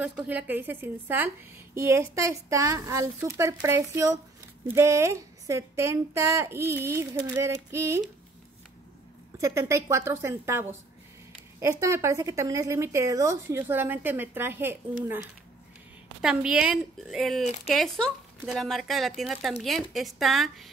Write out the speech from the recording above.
Yo escogí la que dice sin sal y esta está al super precio de 70 y, déjenme ver aquí, 74 centavos. Esta me parece que también es límite de 2. Yo solamente me traje una. También el queso de la marca de la tienda también está.